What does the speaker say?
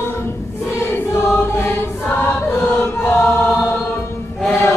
Xin dù tình xót thương con. Theo.